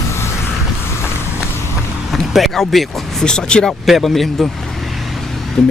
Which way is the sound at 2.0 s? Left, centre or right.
Centre.